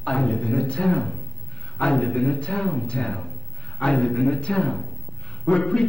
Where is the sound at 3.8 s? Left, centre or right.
Left.